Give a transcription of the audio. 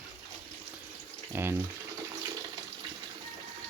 And.